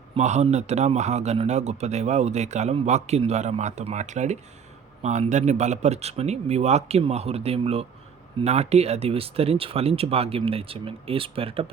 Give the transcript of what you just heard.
మహోన్నతుడ, మహాగణుడ, గొప్పదేవ, ఉదయకాలం వాక్యం ద్వారా మాతో మాట్లాడి మా అందరినీ బలపరచమని, మీ వాక్యం మా హృదయంలో నాటి అది విస్తరించి ఫలించు భాగ్యం దయచేయమని యేసు పేరట.